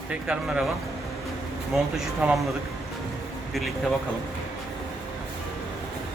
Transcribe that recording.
Tekrar merhaba. Montajı tamamladık. Birlikte bakalım.